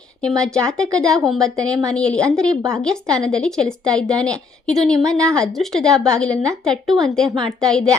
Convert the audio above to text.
ನಿಮ್ಮ ಜಾತಕದ 9ನೇ ಮನೆಯಲ್ಲಿ ಅಂದರೆ ಭಾಗ್ಯಸ್ಥಾನದಲ್ಲಿ ಚಲಿಸ್ತಾ ಇದ್ದಾನೆ. ಇದು ನಿಮ್ಮನ್ನ ಅದೃಷ್ಟದ ಬಾಗಿಲನ್ನ ತಟ್ಟುವಂತೆ ಮಾಡ್ತಾ ಇದೆ.